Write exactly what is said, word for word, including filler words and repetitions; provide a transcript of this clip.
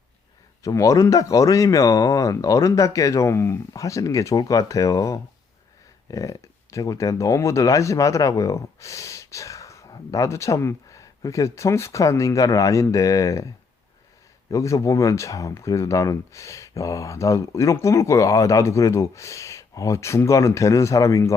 좀 어른답 어른이면 어른답게 좀 하시는 게 좋을 것 같아요. 예, 제가 볼 때는 너무들 한심하더라고요. 참, 나도 참 그렇게 성숙한 인간은 아닌데 여기서 보면 참 그래도 나는 야, 나 이런 꿈을 꿔요. 아, 나도 그래도 아, 중간은 되는 사람인가.